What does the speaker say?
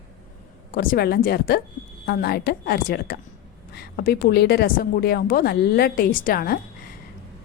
കുറച്ച് വെള്ളം ചേർത്ത് നന്നായിട്ട് അരച്ചെടുക്കാം. അപ്പോൾ ഈ പുളിയുടെ രസം കൂടിയാകുമ്പോൾ നല്ല ടേസ്റ്റാണ്.